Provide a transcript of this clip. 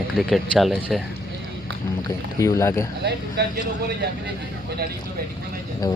Cricket ચાલે છે, કંઈ થયું લાગે.